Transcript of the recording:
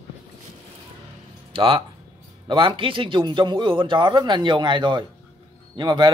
Đó, nó bám ký sinh trùng trong mũi của con chó rất là nhiều ngày rồi. Nhưng mà về.